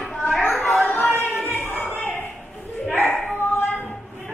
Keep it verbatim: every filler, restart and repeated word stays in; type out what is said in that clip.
Careful. Careful.